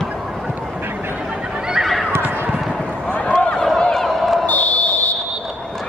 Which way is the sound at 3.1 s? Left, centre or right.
Left.